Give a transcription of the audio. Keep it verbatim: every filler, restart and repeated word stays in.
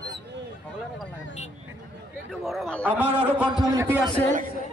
আমাৰ আৰু কণ্ঠশিল্পী আছে।